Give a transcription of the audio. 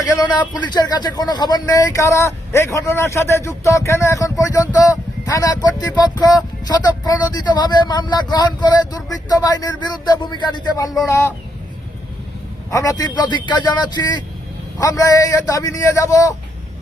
গেল না, পুলিশের কাছে কোনো খবর নেই কারা এই ঘটনার সাথে যুক্ত। কেন এখন পর্যন্ত থানা কর্তৃপক্ষ স্বতঃপ্রণোদিতভাবে মামলা গ্রহণ করে দুর্বৃত্ত বাহিনীর বিরুদ্ধে ভূমিকা নিতে পারল না? আমরা তীব্র ধিক্কার জানাচ্ছি। আমরা এই দাবি নিয়ে যাব।